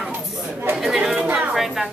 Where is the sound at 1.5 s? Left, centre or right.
Centre.